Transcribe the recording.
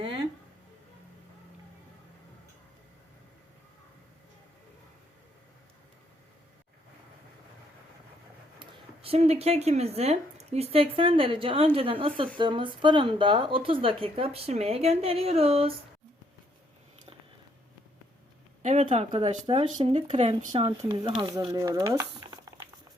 Şimdi kekimizi 180 derece önceden ısıttığımız fırında 30 dakika pişirmeye gönderiyoruz. Evet arkadaşlar, şimdi krem şantimizi hazırlıyoruz.